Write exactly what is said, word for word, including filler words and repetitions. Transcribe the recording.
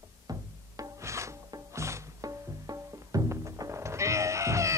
(no speech)